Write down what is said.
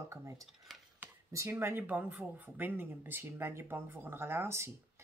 Welcome it. Misschien ben je bang voor verbindingen, misschien ben je bang voor een relatie.